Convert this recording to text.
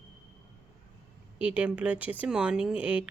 ఈ టెంపుల్ వచ్చేసి మార్నింగ్ 8.